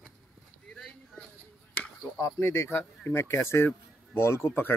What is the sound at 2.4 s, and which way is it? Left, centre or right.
Speech, left.